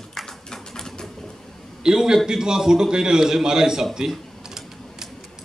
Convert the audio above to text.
એવું વ્યક્તિત્વ આ ફોટો કહી રહ્યો છે મારા હિસાબથી.